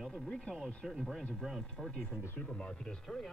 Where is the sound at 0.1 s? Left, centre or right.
Left.